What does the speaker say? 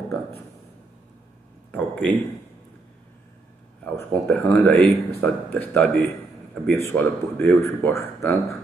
Tanto. Tá ok? Aos conterrâneos aí, da cidade abençoada por Deus, eu gosto tanto.